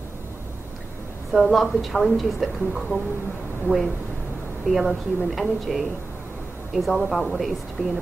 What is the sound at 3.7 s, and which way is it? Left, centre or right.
Speech, right.